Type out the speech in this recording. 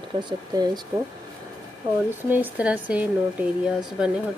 कर सकते हैं इसको। और इसमें इस तरह से नोट एरियाज बने होते।